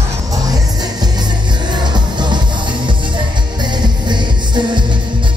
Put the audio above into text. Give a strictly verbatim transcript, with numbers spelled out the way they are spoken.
Og hestekiste kører og går i seng med de fleste.